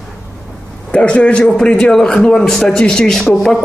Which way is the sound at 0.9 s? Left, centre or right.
Centre.